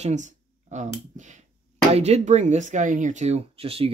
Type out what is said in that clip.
I did bring this guy in here too, just so you